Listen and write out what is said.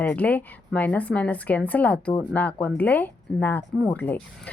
ಎರಡಲೇ, minus minus cancel ಆಯ್ತು. ನಾಲ್ಕು ಒಂದಲೇ ನಾಲ್ಕು ಮೂರಲೇ.